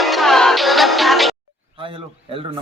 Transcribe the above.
Hi, hello ಎಲ್ಲರೂ.